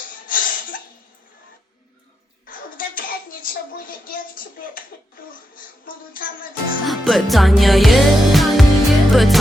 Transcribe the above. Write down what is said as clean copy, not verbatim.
Когда пятница будет, я к тебе приду. Буду там отдыхать. Питання є.